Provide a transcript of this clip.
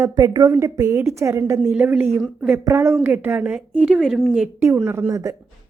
പെഡ്രോവിന്റെ പേടിച്ചരണ്ട നിലവിളിയും വെപ്രാളവും കേട്ടാണ് ഇരുവരും ഞെട്ടി ഉണർന്നത്.